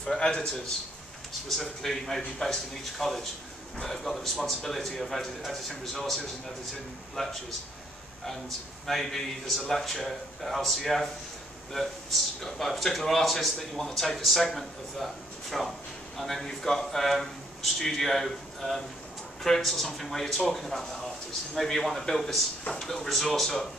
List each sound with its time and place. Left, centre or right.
0.2 s a man's voice: left
1.5 s a man's voice: centre
7.2 s a man's voice: centre
8.8 s a man's voice: centre
16.2 s a man's voice: centre